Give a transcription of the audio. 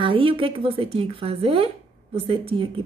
Aí, o que é que você tinha que fazer? Você tinha que